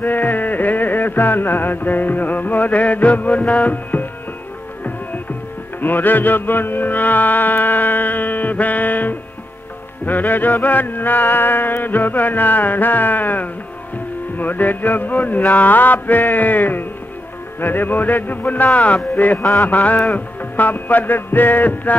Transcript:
ना जइयो मोरे जुबना, मोरे जुबना रे जुबना जुबना मोरे जुबना पे, अरे मोरे जुबना पे, हाँ हाँ हाँ परदेस।